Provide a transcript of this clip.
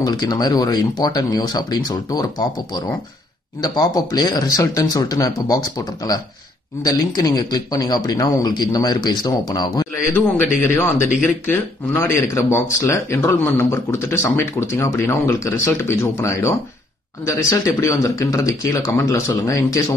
உங்களுக்கு இந்த மாதிரி ஒரு இம்பார்ட்டன்ட் நியூஸ் அப்படின்னு சொல்லிட்டு ஒரு பாப்பப் வரும். இந்த பாப்பப்லேயே ரிசல்ட்டுன்னு சொல்லிட்டு நான் இப்போ பாக்ஸ் போட்டிருக்கேன்ல, இந்த லிங்க் நீங்கள் கிளிக் பண்ணீங்க அப்படின்னா உங்களுக்கு இந்த மாதிரி பேஜ் தான் ஓப்பன் ஆகும். இதில் எது உங்கள் டிகிரியோ அந்த டிகிரிக்கு முன்னாடி இருக்கிற பாக்ஸில் என்ரோல்மெண்ட் நம்பர் கொடுத்துட்டு சப்மிட் கொடுத்தீங்க அப்படின்னா உங்களுக்கு result page open ஆகிடும். அந்த ரிசல்ட் எப்படி வந்திருக்குன்றது கீழே கமெண்ட்ல சொல்லுங்கள். இன்கேஸ்.